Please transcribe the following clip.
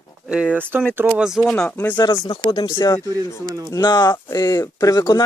100-метрова зона. Ми зараз знаходимося Территория национального при виконанні.